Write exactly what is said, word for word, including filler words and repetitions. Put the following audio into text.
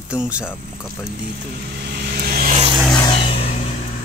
Itong sa kapal dito.